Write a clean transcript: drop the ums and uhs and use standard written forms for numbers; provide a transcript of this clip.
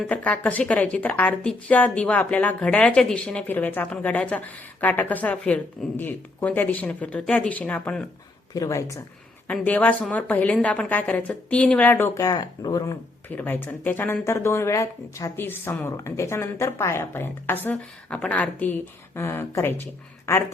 का कशी करायची, तर आरतीचा दिवा आपल्याला घड्याळाच्या दिशेने फिरवायचा. आपण घड्याळाचा काटा कसा कोणत्या दिशेने फिरतो त्या दिशेने आपण फिरवायचं. आणि देवासमोर पहिल्यांदा आपण काय करायचं, 3 वेळा डोक्यावरून फिरवायचं आणि त्याच्यानंतर 2 वेळा छाती समोर आणि त्याच्यानंतर पायापर्यंत, असं आपण आरती करायची. आरती.